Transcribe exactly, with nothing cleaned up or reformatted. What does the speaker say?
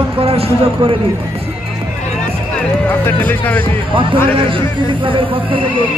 করার সুযোগ করে দিন। স্বীকৃতি ক্লাবের পক্ষ থেকে।